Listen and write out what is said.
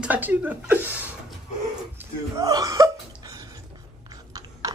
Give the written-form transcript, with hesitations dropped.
Touching them. Dude.